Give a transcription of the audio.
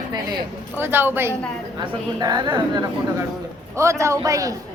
ओ जाऊ बाई. असं गुंडाळा ना जरा फोटो काढून. ओ जाऊ बाई.